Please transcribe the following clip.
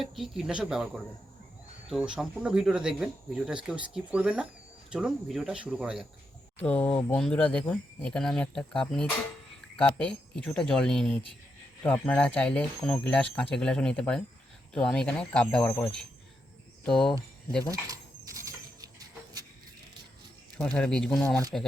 কি কীটনাশক ব্যবহার করবেন। তো সম্পূর্ণ ভিডিওটা দেখবেন, ভিডিওটা কেউ স্কিপ করবেন না। চলুন ভিডিওটা শুরু করা যাক। তো বন্ধুরা দেখুন, এখানে আমি একটা কাপ নিয়েছি, কাপে কিছুটা জল নিয়ে নিয়েছি। তো আপনারা চাইলে কোনো গ্লাস, কাঁচের গ্লাসও নিতে পারেন। তো আমি এখানে কাপ ব্যবহার করেছি। তো দেখুন, শসার বীজগুলো আমার প্যাকেট।